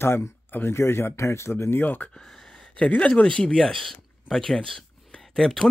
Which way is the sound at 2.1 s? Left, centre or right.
Centre.